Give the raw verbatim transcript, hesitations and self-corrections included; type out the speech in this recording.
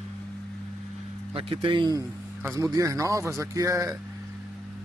Aqui tem as mudinhas novas, aqui é...